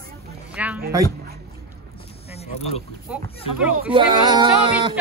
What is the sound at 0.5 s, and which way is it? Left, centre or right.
Speech, centre.